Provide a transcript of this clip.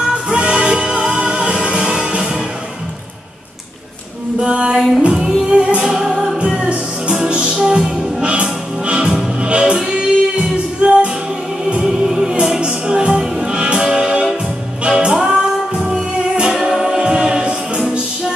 Bei mir bist du schön. Please let me explain. Bei mir bist du schön.